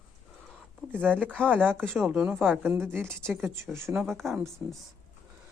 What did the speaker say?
Bu güzellik hala kış olduğunun farkında değil, çiçek açıyor. Şuna bakar mısınız?